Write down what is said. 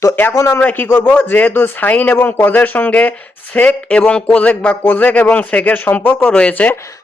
তো এখন আমরা কি করব, যেহেতু সাইন এবং কজের সঙ্গে সেক এবং কোজেক বা কোজেক এবং সেকের সম্পর্ক রয়েছে,